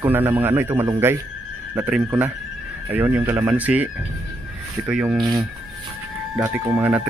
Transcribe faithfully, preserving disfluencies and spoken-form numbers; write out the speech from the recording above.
Ko na ng mga ano, ito malunggay. Na-trim ko na. Ayun yung kalamansi. Ito yung dati kong mga na